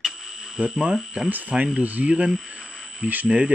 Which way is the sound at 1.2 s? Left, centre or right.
Right.